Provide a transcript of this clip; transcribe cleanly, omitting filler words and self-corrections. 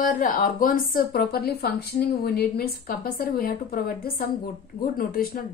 Our organs properly functioning we need means compulsory we have to provide some good nutritional.